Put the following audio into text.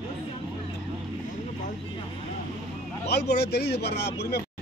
பால் போட தெரியுது பாருடா, பொறுமையா.